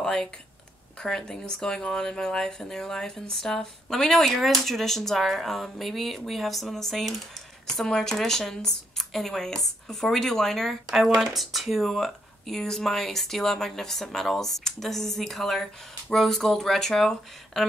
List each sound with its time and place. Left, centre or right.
0.0 s speech: centre
10.9 s speech: centre